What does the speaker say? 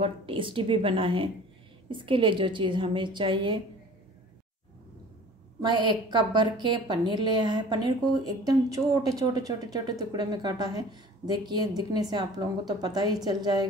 बहुत टेस्टी भी बना है। इसके लिए जो चीज़ हमें चाहिए, मैं एक कप भर के पनीर लिया है। पनीर को एकदम छोटे छोटे छोटे छोटे टुकड़े में काटा है। देखिए, दिखने से आप लोगों को तो पता ही चल जाएगा।